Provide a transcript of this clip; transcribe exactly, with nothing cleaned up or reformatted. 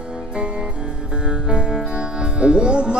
I want my.